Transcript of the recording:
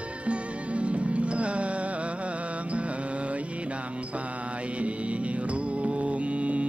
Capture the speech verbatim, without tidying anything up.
เอ่ยดังไฟ รุม